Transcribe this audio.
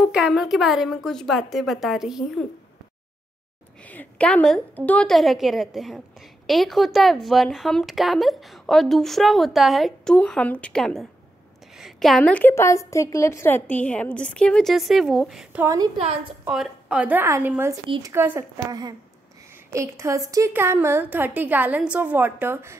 Camel के बारे में कुछ बातें बता रही हूँ। कैमल दो तरह के रहते हैं, एक होता है one humped camel और दूसरा होता है to humped camel. Camel के पास थिक लिप्स रहती है, जिसकी वजह से वो थॉर्नी प्लांट्स और अदर एनिमल्स ईट कर सकता है। एक thirsty camel 30 gallons of water।